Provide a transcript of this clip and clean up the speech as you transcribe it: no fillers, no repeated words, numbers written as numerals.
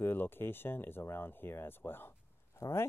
Good location is around here as well. All right.